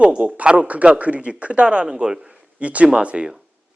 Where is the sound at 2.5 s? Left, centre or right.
Right.